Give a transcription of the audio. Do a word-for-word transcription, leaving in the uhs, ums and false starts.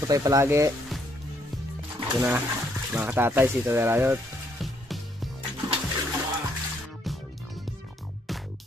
Po tayo palagi. Ito na, mga katatay, si Tatay Riot.